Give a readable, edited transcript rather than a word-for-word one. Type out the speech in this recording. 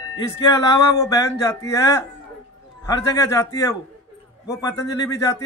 इसके अलावा वो बहन जाती है, हर जगह जाती है, वो पतंजलि भी जाती।